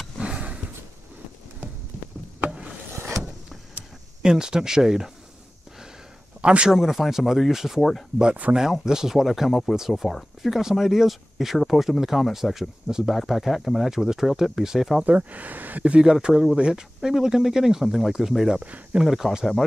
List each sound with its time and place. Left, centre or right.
0.2 s wild animals: right
4.2 s speech: centre
6.4 s speech: right
6.7 s speech: centre
10.5 s speech: centre
15.0 s speech: right
15.9 s speech: centre